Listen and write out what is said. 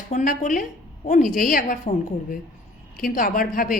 Phone না করলে ও নিজেই একবার ফোন করবে। কিন্তু আবার ভাবে।